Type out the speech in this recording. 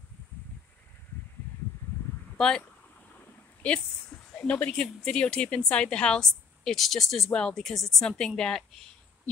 But if nobody could videotape inside the house, it's just as well, because it's something that